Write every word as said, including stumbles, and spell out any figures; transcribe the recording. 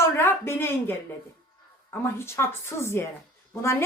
Sonra beni engelledi. Ama hiç haksız yere. Buna ne